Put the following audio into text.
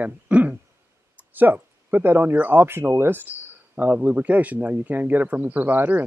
So put that on your optional list of lubrication. Now you can get it from your provider.